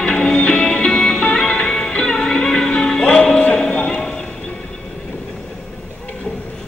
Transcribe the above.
Om Shankar.